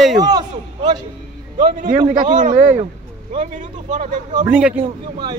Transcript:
Oxe, 2 minutos. Vem brincar aqui no meio. 2 minutos fora dele. Brinca aqui.